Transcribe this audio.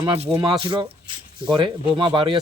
আমার বৌমা ছিল ঘরে, বৌমা বাড়ি।